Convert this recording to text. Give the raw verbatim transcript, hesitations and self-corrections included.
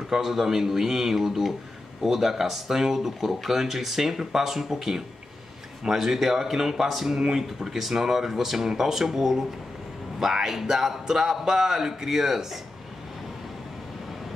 Por causa do amendoim, ou, do, ou da castanha, ou do crocante, ele sempre passa um pouquinho. Mas o ideal é que não passe muito, porque senão na hora de você montar o seu bolo, vai dar trabalho, criança.